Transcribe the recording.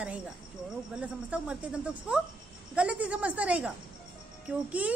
रहेगा। जो औरों को गलत समझता है वो मरते दम तक उसको गलत ही समझता रहेगा, क्योंकि।